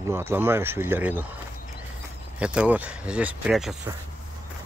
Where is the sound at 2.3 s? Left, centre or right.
Centre.